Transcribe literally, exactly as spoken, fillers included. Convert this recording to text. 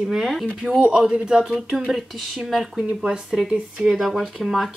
In più ho utilizzato tutti ombretti shimmer, quindi può essere che si veda qualche macchia.